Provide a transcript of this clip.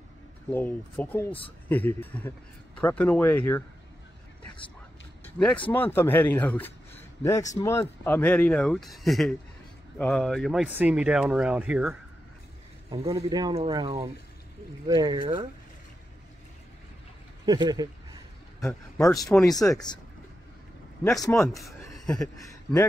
Hello, focals. Prepping away here. Next month. Next month I'm heading out. Next month I'm heading out. You might see me down around here. I'm going to be down around there. March 26th. Next month. Next.